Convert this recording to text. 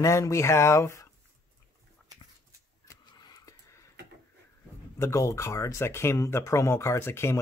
And then we have the gold cards that came, the promo cards that came